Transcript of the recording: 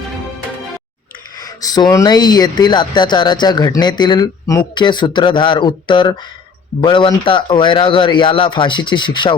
सोनई येथील अत्याचाराच्या घटनेतील मुख्य सूत्रधार उत्तर बळवंता वैरागर याला फाशीची शिक्षा.